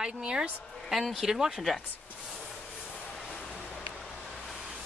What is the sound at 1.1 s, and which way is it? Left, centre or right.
Speech, centre.